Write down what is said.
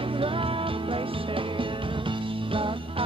The places.